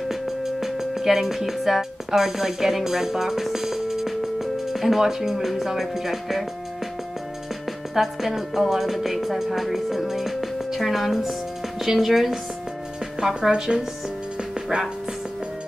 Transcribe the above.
Getting pizza or like getting Redbox and watching movies on my projector. That's been a lot of the dates I've had recently. Turn-ons, gingers, cockroaches, rats.